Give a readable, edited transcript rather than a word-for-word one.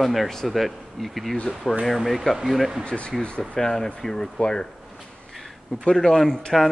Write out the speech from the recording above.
On there so that you could use it for an air makeup unit and just use the fan if you require. We put it on.